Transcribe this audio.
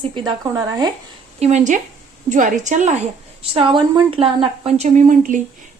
Recipe दाखवणार आहे, ती म्हणजे ज्वारीच्या लाह्या. श्रावण म्हटला, नागपंचमी म्हटली.